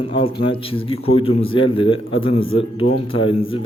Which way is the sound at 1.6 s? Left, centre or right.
Left.